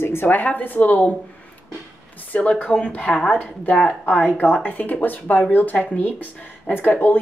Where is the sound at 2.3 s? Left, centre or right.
Left.